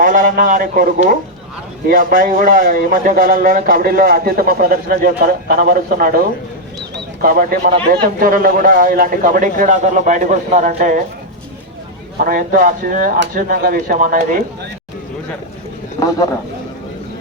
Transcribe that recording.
మౌలాలన్న గారి కొడుకు. ఈ అబ్బాయి కూడా ఈ మధ్య కాలంలోనే కబడ్డీలో అత్యుత్తమ ప్రదర్శన కనబరుస్తున్నాడు. కాబట్టి మన బేతంచెర్లలో కూడా ఇలాంటి కబడ్డీ క్రీడాకారులు బయటకు వస్తున్నారంటే మనం ఎంతో ఆశ్చర్యంగా విషయం అనేది.